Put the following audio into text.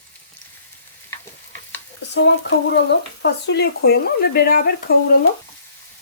Soğan kavuralım. Fasulye koyalım ve beraber kavuralım.